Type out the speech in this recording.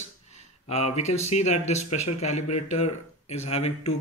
We can see that this pressure calibrator is having two